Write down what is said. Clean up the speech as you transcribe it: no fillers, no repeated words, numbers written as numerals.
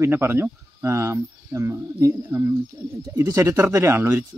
പിന്നെ പറഞ്ഞു, ഇത് ചരിത്രത്തിലാണല്ലോ, ഒരു